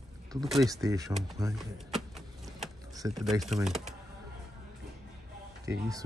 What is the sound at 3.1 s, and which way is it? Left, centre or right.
Speech, centre.